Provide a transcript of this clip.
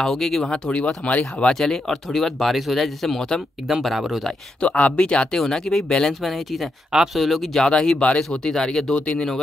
चाहोगे कि वहाँ थोड़ी बहुत हमारी हवा चले और थोड़ी बहुत बारिश हो जाए, जिससे मौसम एकदम बराबर हो जाए। तो आप भी चाहते हो ना कि भाई बैलेंस में रहे चीज़ें। आप सोच लो कि ज़्यादा ही बारिश होती जा रही है, 2-3 दिन हो गए।